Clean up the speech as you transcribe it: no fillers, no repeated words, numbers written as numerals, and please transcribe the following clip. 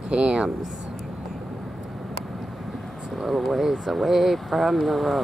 Cams. It's a little ways away from the road.